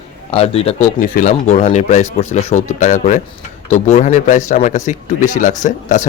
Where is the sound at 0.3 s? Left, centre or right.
Left.